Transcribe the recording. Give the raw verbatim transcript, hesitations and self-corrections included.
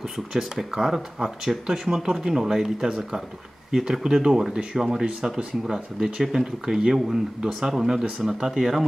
Cu succes pe card, acceptă și mă întorc din nou la editează cardul. E trecut de două ori, deși eu am înregistrat o singură dată. De ce? Pentru că eu în dosarul meu de sănătate eram